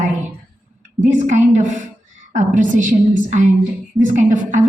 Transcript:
This kind of processions and this kind of